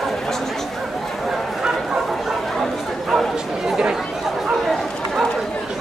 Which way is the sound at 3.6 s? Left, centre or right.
Centre.